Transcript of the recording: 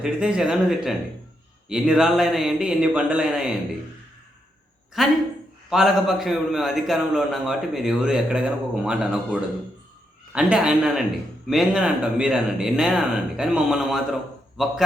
తిడితే జగన్ను తిట్టండి, ఎన్ని రాళ్ళైనా వేయండి, ఎన్ని బండలైనా వేయండి. కానీ పాలకపక్షం ఇప్పుడు మేము అధికారంలో ఉన్నాం కాబట్టి మీరు ఎవరు ఎక్కడ కనుక ఒక మాట అనకూడదు అంటే ఆయన అనండి, మేము కానీ అంటాం, మీరు అనండి, ఎన్నైనా అనండి, కానీ మమ్మల్ని మాత్రం ఒక్క.